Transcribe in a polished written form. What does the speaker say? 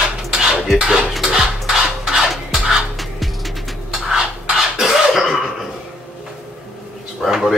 I get finished with it. Scrambled.